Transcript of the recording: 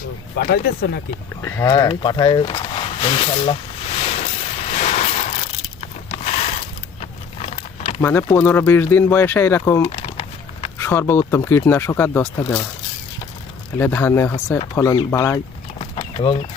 পাঠাইতেছ নাকি? হ্যাঁ, পাঠায় ইনশাল্লাহ। মানে 15-20 দিন বয়সে এরকম সর্বোত্তম কীটনাশক আর দস্তা দেওয়া, তাহলে ধানে হচ্ছে ফলন বাড়ায়। এবং।